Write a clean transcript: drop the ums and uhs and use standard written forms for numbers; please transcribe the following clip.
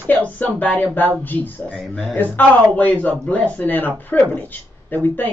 Tell somebody about Jesus. Amen. It's always a blessing and a privilege that we thank.